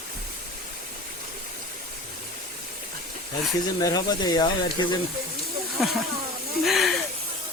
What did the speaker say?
Herkese merhaba de ya. Herkese.